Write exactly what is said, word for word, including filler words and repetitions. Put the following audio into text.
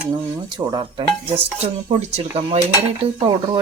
ഒന്ന് ചൂടാറട്ടെ, ജസ്റ്റ് ഒന്ന് പൊടിച്ചെടുക്കാം. ഭയങ്കരമായിട്ട് പൗഡർ.